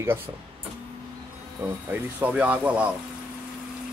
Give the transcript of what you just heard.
Irrigação. Ó, aí ele sobe a água lá, ó.